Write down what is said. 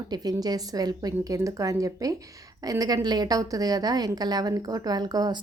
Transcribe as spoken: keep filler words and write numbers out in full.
Tiffin చేసి వెళ్ళిపో ఇంకెందుకు అని చెప్పి, ఎందుకంటే లేట్ అవుతుంది కదా, ఇంకా లెవెన్కో ట్వెల్వ్కో.